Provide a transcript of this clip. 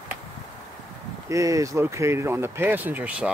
Is located on the passenger side.